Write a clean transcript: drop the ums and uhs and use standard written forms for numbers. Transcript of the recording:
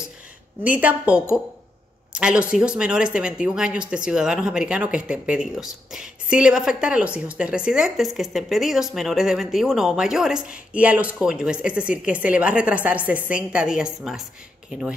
Ni tampoco a los hijos menores de 21 años de ciudadanos americanos que estén pedidos. Sí le va a afectar a los hijos de residentes que estén pedidos, menores de 21 o mayores, y a los cónyuges, es decir, que se le va a retrasar 60 días más, que no es.